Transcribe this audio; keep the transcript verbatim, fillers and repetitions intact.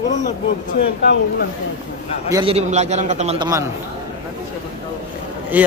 Biar jadi pembelajaran ke teman-teman. Iya.